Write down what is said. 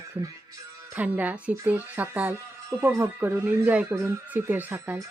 এখন ঠান্ডা শীতের সকাল উপভোগ করুন, এনজয় করুন শীতের সকাল।